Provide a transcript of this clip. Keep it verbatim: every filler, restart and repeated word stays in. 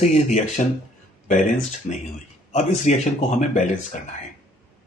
ये reaction balanced नहीं हुई। अब इस रिएक्शन को हमें बैलेंस करना है।